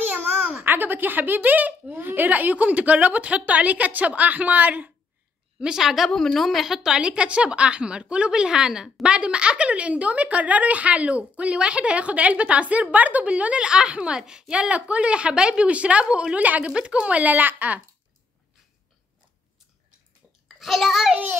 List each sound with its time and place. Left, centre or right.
0.0 s a child's voice: right
5.6 s a woman's voice: centre
6.8 s a woman's voice: centre
9.0 s a woman's voice: right
20.4 s a child's voice: centre